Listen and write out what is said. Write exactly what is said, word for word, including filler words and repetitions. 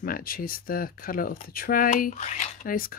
Matches the colour of the tray, and it's